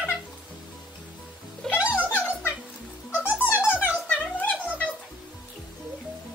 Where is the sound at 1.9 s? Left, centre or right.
Left.